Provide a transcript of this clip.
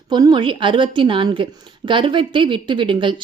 பொன்மொழி 64. கர்வத்தை விட்டுவிடுங்கள்.